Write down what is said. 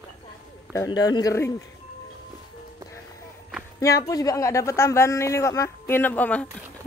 Daun-daun kering. Nyapu juga nggak dapet tambahan ini kok, Mah. Nginep kok, Mah.